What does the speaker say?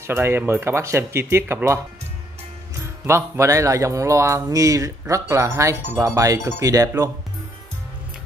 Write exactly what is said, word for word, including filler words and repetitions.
Sau đây mời các bác xem chi tiết cặp loa. Vâng, và đây là dòng loa nghi rất là hay và bài cực kỳ đẹp luôn.